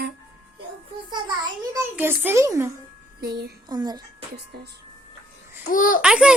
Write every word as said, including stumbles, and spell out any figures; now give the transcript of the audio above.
Göstereyim mi? Neyi? Onları. Göster. Bu Arkadaşlar.